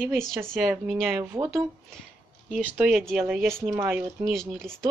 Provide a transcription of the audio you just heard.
Сейчас я меняю воду. И что я делаю? Я снимаю вот нижний листочек.